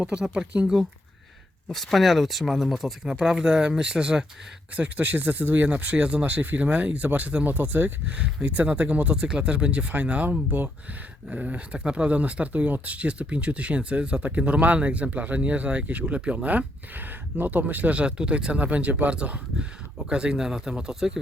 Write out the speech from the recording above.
Motor na parkingu. No, wspaniale utrzymany motocykl, naprawdę myślę, że ktoś, kto się zdecyduje na przyjazd do naszej firmy i zobaczy ten motocykl, no i cena tego motocykla też będzie fajna, bo tak naprawdę one startują od 35 tysięcy za takie normalne egzemplarze, nie za jakieś ulepione. No to myślę, że tutaj cena będzie bardzo okazyjna na ten motocykl.